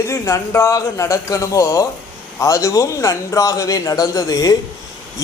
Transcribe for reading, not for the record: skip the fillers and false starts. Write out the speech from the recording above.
எது நன்றாக நடக்கணுமோ அதுவும் நன்றாகவே நடந்தது.